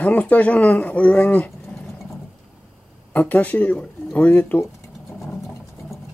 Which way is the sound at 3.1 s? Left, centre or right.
Left.